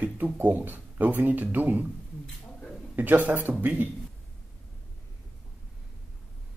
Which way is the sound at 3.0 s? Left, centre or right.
Right.